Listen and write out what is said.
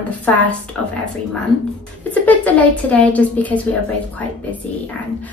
The first of every month. It's a bit delayed today just because we are both quite busy and